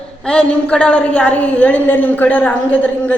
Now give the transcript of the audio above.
ಏ, ನಿಮ್ಮ ಕಡೆಯವ್ರಿಗೆ ಯಾರಿಗೆ ಹೇಳಿಲ್ಲ, ನಿಮ್ಮ ಕಡೆಯವ್ರು ಹಂಗಿದ್ರೆ ಹಿಂಗೆ.